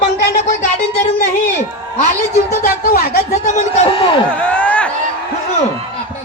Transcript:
બંકાને કોઈ ગાડીની જરૂર નહીં. હાલે જીવતો જાગતો વાઘ જ છે, તમને કહું હું. હં. આપણે.